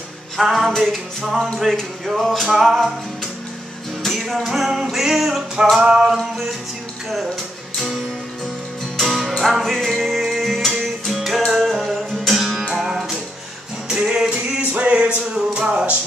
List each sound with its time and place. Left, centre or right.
0.4 s music: centre
4.2 s music: centre
5.8 s music: right
9.0 s music: centre
12.7 s music: centre